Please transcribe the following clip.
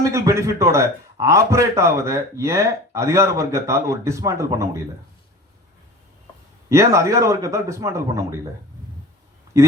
பெனிஃபிட்டோட operate ஆவதை ஏன் அதிகார வர்க்கத்தால் ஒரு டிஸ்மாண்டில் பண்ண முடியல? ஏன் அந்த அதிகார வர்க்கத்தால் டிஸ்மாண்டில் பண்ண முடியல? இது